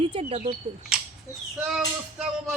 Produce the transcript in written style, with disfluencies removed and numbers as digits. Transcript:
নিচেরটা ধরতে। অবস্থা।